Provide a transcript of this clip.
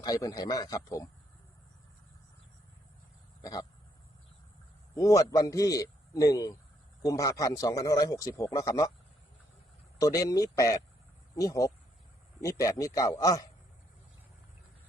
ไพเพิ่นไหมาครับผม นะครับ งวดวันที่1กุมภาพันธ์2566เนาะครับเนาะ ตัวเด่นมี8มี6มี8มี9อ่ะ